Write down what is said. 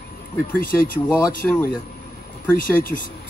We appreciate you watching. We appreciate your